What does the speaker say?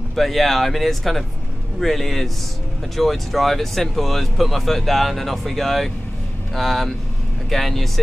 But yeah, I mean, it's kind of really is a joy to drive. It's simple as put my foot down and off we go. Again, you see.